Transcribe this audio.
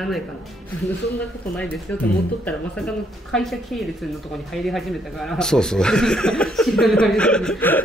らないかな。そんなことないですよと思っとったら、まさかの会社系列のとこに入り始めたから。そうそう。知らない。